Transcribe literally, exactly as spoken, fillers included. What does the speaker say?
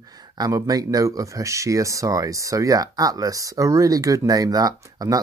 and would make note of her sheer size. So yeah, Atlas, a really good name that, and that's